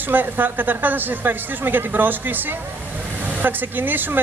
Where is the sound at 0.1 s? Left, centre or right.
Right.